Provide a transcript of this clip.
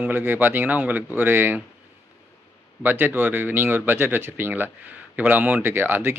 உங்களுக்கு பார்த்தீங்கன்னா உங்களுக்கு ஒரு பட்ஜெட், நீங்கள் ஒரு பட்ஜெட் வச்சுருப்பீங்களா இவ்வளோ அமௌண்ட்டுக்கு, அதுக்கு.